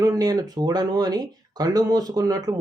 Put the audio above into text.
నేను చూడను అని కళ్ళు మూసుకున్నట్లు.